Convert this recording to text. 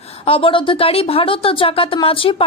অবরোধকারী ভারত জাকাত মাঝি।